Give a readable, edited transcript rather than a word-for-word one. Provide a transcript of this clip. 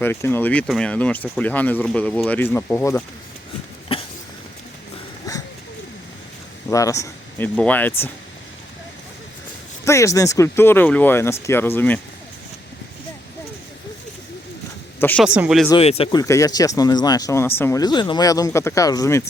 Перекинули вітром, я не думаю, що це хулігани зробили, була різна погода. Зараз відбувається тиждень скульптури у Львові, наскільки я розумію. То що символізує ця кулька? Я чесно не знаю, що вона символізує, але моя думка така, розумієте,